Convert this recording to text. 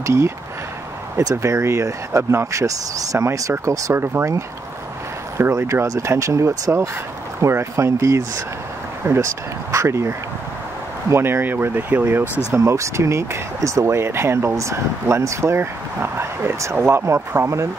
It's a very obnoxious semicircle sort of ring. It really draws attention to itself, where I find these are just prettier. One area where the Helios is the most unique is the way it handles lens flare. It's a lot more prominent.